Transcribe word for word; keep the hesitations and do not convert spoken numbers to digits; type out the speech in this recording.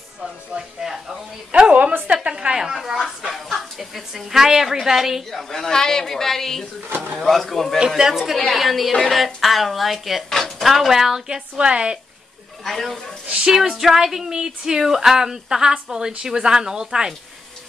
Slums like that. Only if Oh, almost stepped on Kyle. If it's in Hi, everybody. Yeah, Van Nuys Hi, everybody. Roscoe and Van If that's going to be on the internet, I don't like it. Oh, well, guess what? I don't. She was driving me to um, the hospital, and she was on the whole time.